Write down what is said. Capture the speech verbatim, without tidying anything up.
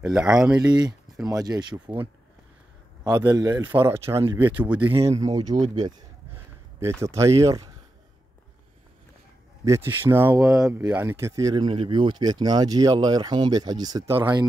العاملي مثل ما جاي يشوفون. هذا الفرع كان البيت أبو دهين موجود، بيت بيت طهير، بيت شناوة، يعني كثير من البيوت، بيت ناجي الله يرحمهم، بيت حجي ستار. هاي.